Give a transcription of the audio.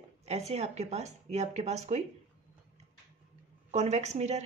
ऐसे है आपके पास, ये आपके पास कोई कॉन्वेक्स मिरर।